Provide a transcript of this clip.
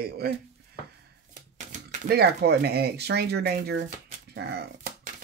They got caught in the act. Stranger danger. Child.